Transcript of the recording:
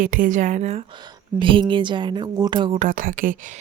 কেটে যায় না, ভেঙে যায় না, গোটা গোটা থাকে।